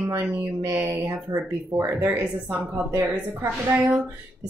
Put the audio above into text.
One you may have heard before. There is a song called There Is a Crocodile.